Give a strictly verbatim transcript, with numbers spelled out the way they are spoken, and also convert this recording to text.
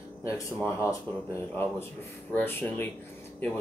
Next to my hospital bed. I was refreshingly. It was.